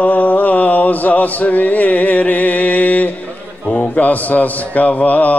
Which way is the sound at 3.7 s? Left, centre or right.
Left.